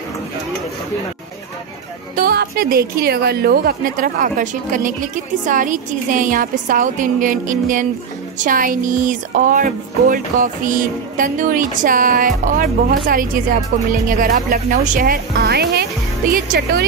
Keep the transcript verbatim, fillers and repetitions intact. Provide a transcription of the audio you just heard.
तो आपने देख ही लिया होगा, लोग अपने तरफ आकर्षित करने के लिए कितनी सारी चीज़ें हैं यहाँ पे। साउथ इंडियन, इंडियन, चाइनीज़ और कोल्ड कॉफ़ी, तंदूरी चाय और बहुत सारी चीज़ें आपको मिलेंगी। अगर आप लखनऊ शहर आए हैं तो ये चटोरी।